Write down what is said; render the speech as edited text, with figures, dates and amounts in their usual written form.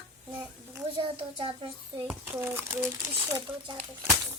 네, 모자도 잡을 수 있고 물티슈도 잡을 수 있고.